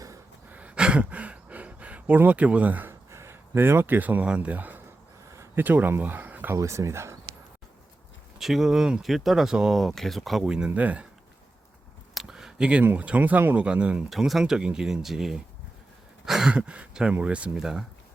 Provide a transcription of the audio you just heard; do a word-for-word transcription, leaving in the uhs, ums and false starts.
오르막길보다는 내리막길 선호하는데요. 이쪽으로 한번 가보겠습니다. 지금 길 따라서 계속 가고 있는데 이게 뭐 정상으로 가는 정상적인 길인지 잘 모르겠습니다.